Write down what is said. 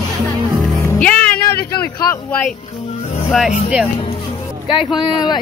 Yeah, I know there's gonna be copyright, but still. Guys, wanna know what?